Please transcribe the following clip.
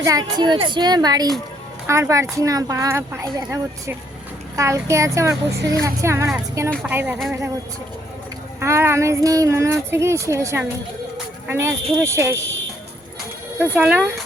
যাচ্ছি হচ্ছে বাড়ি, আর পারছি না, পায়ে ব্যথা করছে। কালকে আছে, আবার পরশু দিন আছে, আমার আজকে না পায়ে ব্যথা ব্যথা করছে, আর আমেজ নেই, মনে হচ্ছে কি শেষ, আমি আজ পুরো শেষ। তো চলো।